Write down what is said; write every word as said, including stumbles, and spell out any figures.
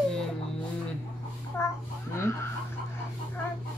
Mm. Hmm?